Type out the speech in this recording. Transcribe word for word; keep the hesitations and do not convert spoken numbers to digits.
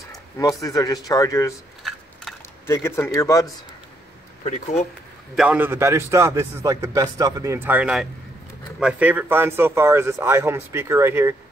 Most of these are just chargers. Did get some earbuds. Pretty cool. Down to the better stuff. This is like the best stuff of the entire night. My favorite find so far is this iHome speaker right here.